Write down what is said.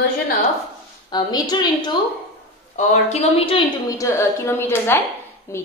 Conversion of meter into or kilometer into meter, kilometers and meter.